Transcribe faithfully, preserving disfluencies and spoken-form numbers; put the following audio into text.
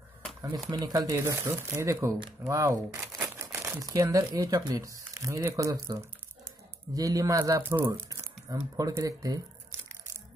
हम इसमें निकालते हैं दोस्तों। ये देखो, वाओ, इसके अंदर ये चॉकलेट्स। ये देखो दोस्तों, जेली माजा फ्रूट। हम फोड़ के देखते हैं।